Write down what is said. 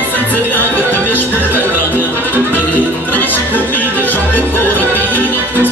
Să înțeleagă că mi-ești mândră dragă, mândra și cu mine joacă corabine.